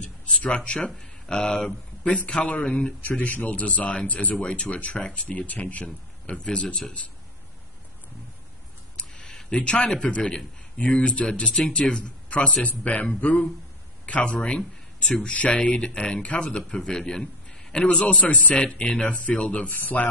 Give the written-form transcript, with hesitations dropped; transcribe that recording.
Structure with color and traditional designs as a way to attract the attention of visitors. The China Pavilion used a distinctive processed bamboo covering to shade and cover the pavilion, and it was also set in a field of